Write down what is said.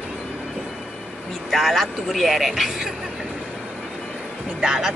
Mi dala turu yere. Mi dala.